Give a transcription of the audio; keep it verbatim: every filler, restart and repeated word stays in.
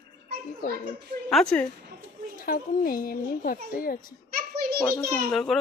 কি করবো? আছে ঠাকুর নেই, এমনি ঘরটাই আছে। কত সুন্দর করে।